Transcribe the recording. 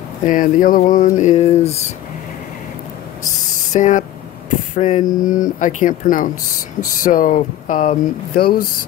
And the other one is Sapphron, I can't pronounce. So those